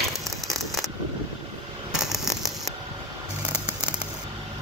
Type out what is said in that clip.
(no speech)